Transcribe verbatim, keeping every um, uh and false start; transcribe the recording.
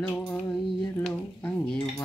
Yellow ơi yellow ăn nhiều.